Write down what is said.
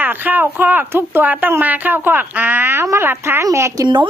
เข้าคอก ทุกตัวต้องมาเข้าคอก อ้าว มาลัดทางแม่กินนม